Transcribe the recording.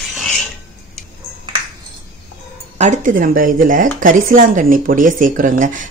அடுத்தது நம்ம இதில் கரிசலாங்கண்ணி பொடியை சேர்க்குறோங்க.